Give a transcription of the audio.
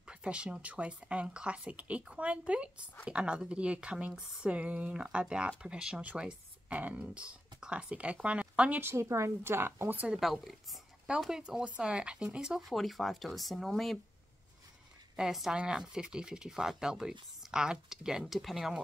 Professional Choice and Classic Equine boots. Another video coming soon about Professional Choice and Classic Equine. On your cheaper end, also the Bell boots. Bell boots also, I think these were $45. So normally they're starting around 50, 55 Bell boots, again, depending on what